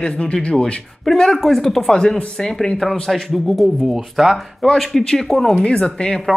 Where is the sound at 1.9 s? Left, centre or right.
Centre.